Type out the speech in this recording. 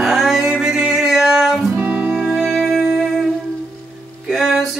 Ay, diría que.